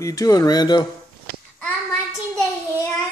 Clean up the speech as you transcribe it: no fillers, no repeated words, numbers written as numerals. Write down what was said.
What are you doing, Rando? I'm watching the hair.